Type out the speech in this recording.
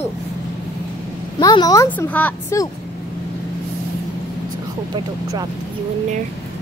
Mom, I want some hot soup. I hope I don't drop you in there.